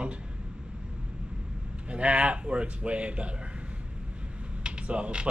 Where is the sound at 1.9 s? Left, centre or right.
Right.